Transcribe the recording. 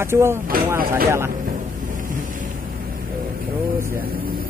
Pacul manual saja lah. Terus ya.